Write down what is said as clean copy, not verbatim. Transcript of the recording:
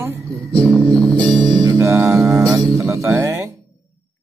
Sudah selesai.